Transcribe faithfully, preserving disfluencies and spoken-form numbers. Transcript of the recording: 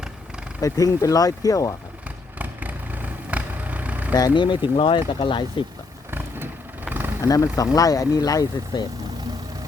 ไปทิ้งเป็นร้อยเที่ยวอ่ะครับ แต่อันนี้ไม่ถึงร้อยแต่ก็หลายสิบอ่ะ อันนั้นมันสองไร่ อันนี้ไร่เศษๆ